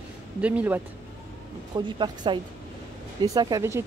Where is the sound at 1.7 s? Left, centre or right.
Centre.